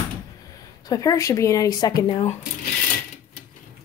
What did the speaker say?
So my parents should be in any second now.